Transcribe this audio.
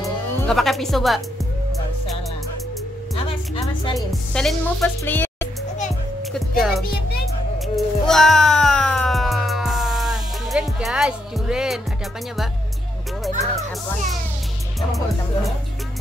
Nggak pakai pisau, Mbak. Nggak usah lah. Awas, awas Salin. Salin, move first, please. Okay. Good girl. Wah, duren guys, duren. Ada apanya, Mbak? Oh, ini apa?